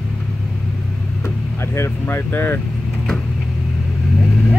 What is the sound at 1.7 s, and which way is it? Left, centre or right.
Speech, left.